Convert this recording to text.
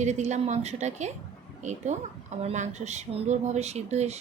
দিলাম মাংসটাকে। এই তো আমার মাংস সুন্দরভাবে সিদ্ধ।